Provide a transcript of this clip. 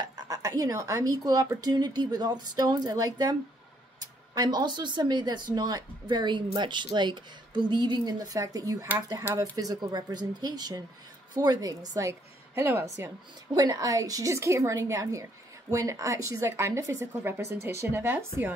You know, I'm equal opportunity with all the stones. I like them. I'm also somebody that's not very much like believing in the fact that you have to have a physical representation for things. Like, hello, Alcyon. She just came running down here. She's like, I'm the physical representation of Alcyon.